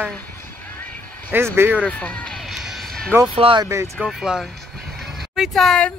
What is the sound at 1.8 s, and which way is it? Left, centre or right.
Speech, left.